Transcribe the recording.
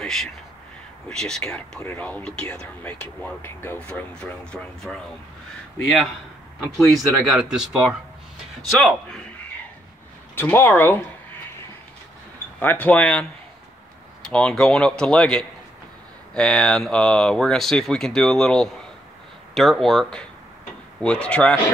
We just got to put it all together and make it work and go vroom, vroom, vroom, vroom. But yeah, I'm pleased that I got it this far. So, tomorrow, I plan on going up to Leggett, and we're going to see if we can do a little dirt work with the tractor.